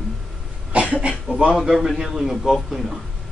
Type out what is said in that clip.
Obama government handling of Gulf cleanup.